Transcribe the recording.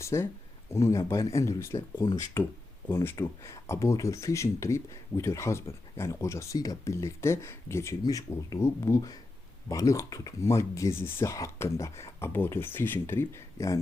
Onu yani Bayan Andrews'le konuştu. Konuştu. About her fishing trip with her husband. Yani kocasıyla birlikte geçirmiş olduğu bu balık tutma gezisi hakkında. About her fishing trip yani.